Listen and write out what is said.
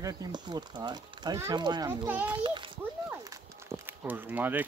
Pregătim turta. Aici mai am eu Aici cu noi. O jumătate de